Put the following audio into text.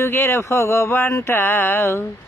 যুগের ভগবানটাও।